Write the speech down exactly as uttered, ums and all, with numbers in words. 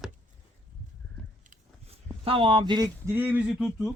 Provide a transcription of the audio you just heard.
Tamam, direk, direğimizi tuttuk.